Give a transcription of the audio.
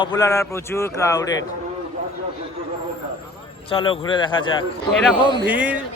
Popular আর প্রচুর crowded. চলো ঘুরে দেখা যাক। এরকম ভিড়।